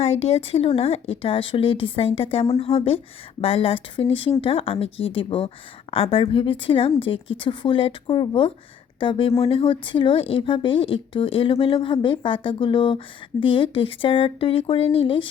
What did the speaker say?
Idea ছিল না এটা আসলে ডিজাইনটা কেমন হবে বা লাস্ট ফিনিশিংটা আমি কী দিব। আবার ভেবেছিলাম যে কিছু ফুল অ্যাড করব, তবে মনে হচ্ছিল এভাবে একটু এলোমেলোভাবে পাতাগুলো দিয়ে টেক্সচার আর্ট তৈরি করে নিলে।